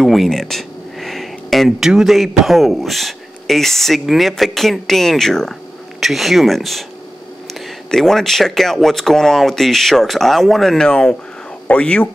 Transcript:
Doing it? And do they pose a significant danger to humans? They want to check out what's going on with these sharks. I want to know, are you